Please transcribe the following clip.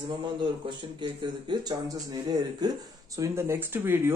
வந்து ஒரு கொஸ்டின் கேட்கறதுக்கு சான்சஸ் நிறைய இருக்கு. ஸோ இந்த நெக்ஸ்ட் வீடியோ.